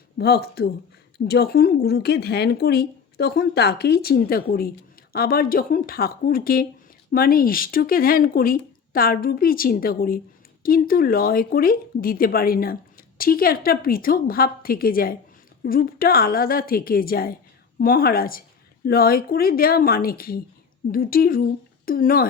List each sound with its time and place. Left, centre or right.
0.2 s speech: left